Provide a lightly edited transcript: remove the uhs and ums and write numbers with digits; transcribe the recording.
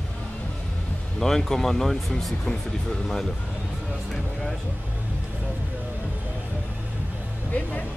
9,95 Sekunden für die Viertelmeile.